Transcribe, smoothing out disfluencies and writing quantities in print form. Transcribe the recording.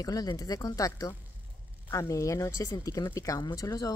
Con los lentes de contacto, a medianoche sentí que me picaban mucho los ojos.